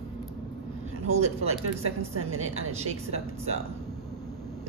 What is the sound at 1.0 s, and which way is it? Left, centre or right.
A man's voice, right.